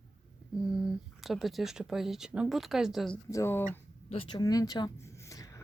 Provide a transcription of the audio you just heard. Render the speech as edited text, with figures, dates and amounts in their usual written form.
Co by tu jeszcze powiedzieć? No budka jest do ściągnięcia.